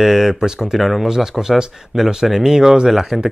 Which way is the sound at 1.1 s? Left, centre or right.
Centre.